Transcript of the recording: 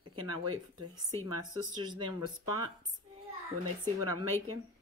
I cannot wait to see my sisters them response when they see what I'm making.